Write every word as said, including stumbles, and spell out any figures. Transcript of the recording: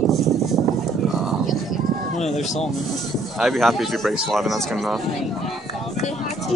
Um, Well, there's Solomon. I'd be happy if he breaks five, and that's good enough.